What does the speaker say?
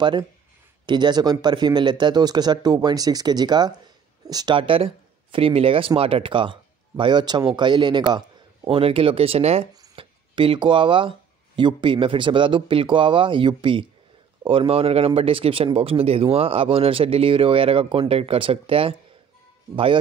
पर कि जैसे कोई पर फीमेल लेता है तो उसके साथ 2.6 kg का स्टार्टर फ्री मिलेगा स्मार्ट हट का। भाई अच्छा मौका ये लेने का। ओनर की लोकेशन है पिलखुवा यूपी। मैं फिर से बता दूं, पिलखुवा यूपी। और मैं ओनर का number description box में दे दूंगा, आप ओनर से डिलीवरी वगैरह का कॉन्टैक्ट कर सकते हैं भाई।